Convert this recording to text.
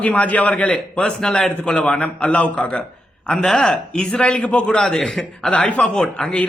ஹாஜி அவர்களே, பர்சனலா எடுத்துக்கொள்ள வானம் அல்லாவுக்காக. அந்த இஸ்ரேலுக்கு போக கூடாது, அது ஹைஃபா போர்ட். அங்க.